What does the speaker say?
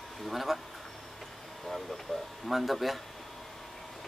Gimana, Pak? Mantap, Pak. Mantap ya.